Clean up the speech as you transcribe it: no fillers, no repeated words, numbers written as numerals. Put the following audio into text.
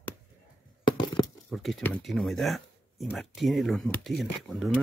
Porque este mantiene humedad y mantiene los nutrientes. Cuando uno